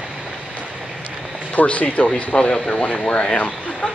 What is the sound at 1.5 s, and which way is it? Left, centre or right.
Speech, left.